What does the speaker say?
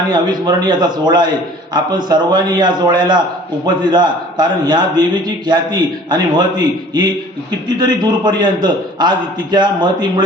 आणि अविस्मरणीय असा सोहळा आहे. आपण सर्वांनी या सोहळ्याला उपस्थित राहा, कारण ह्या देवीची ख्याती आणि महती ही कितीतरी दूरपर्यंत आज तिच्या महतीमुळे.